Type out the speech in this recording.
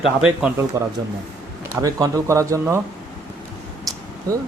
আবেগ কন্ট্রোল করার জন্য, আবেগ কন্ট্রোল করার জন্য।